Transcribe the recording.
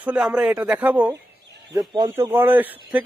আসলে আমরা এটা দেখাবো যে পঞ্চগড়ের থেকে।